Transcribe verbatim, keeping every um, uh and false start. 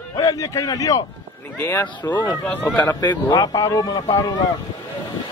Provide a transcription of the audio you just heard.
Olha a linha caindo ali, ó. Ninguém achou, mano. O cara pegou. Ah, parou, mano, parou lá.